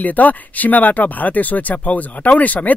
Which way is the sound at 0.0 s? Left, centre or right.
Left.